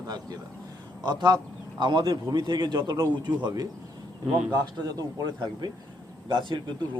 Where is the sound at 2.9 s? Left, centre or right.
Right.